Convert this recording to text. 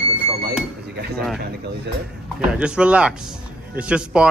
Looks so light because you guys aren't trying to kill each other. Yeah, just relax. It's just sparring.